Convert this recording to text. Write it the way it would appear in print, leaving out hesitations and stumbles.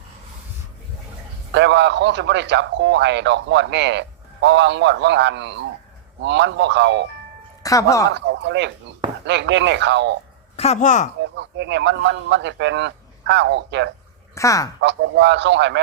แต่ว่าคงสิบ่ได้จับคู่ให้ดอกงวดนี้ เพราะว่างวดวังหันมันบ่เข้า ค่ะพ่อ มันเข้าก็เลขเด่นนี่เข้า ค่ะพ่อ เลขเด่นนี่มันสิเป็น 567 ค่ะ ปรากฏว่าส่งให้แม่